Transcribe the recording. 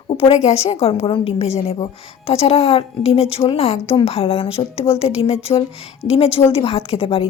উপরে গ্যাসে গরম গরম ডিম ভেজে নেব। তাছাড়া আর ডিমের ঝোল না একদম ভালো লাগে না, সত্যি বলতে ডিমের ঝোল দিয়ে ভাত খেতে পারি।